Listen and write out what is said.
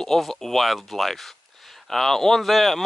Of wildlife. On the